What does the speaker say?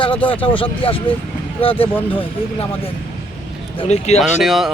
তো একটা অশান্তি আসবে, এগুলো যাতে বন্ধ হয়, এইগুলো আমাদের। উনি কি মাননীয়।